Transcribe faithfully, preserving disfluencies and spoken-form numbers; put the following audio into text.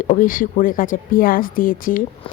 বেশি করে কাঁচা পেঁয়াজ দিয়েছি।